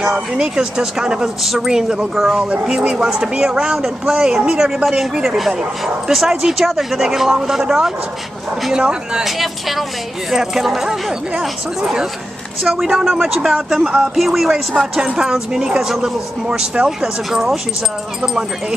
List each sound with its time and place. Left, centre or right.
0.0 s speech: centre
1.4 s speech: centre
9.2 s speech: centre